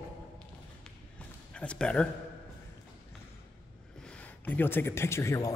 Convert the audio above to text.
That's better. Maybe I'll take a picture here while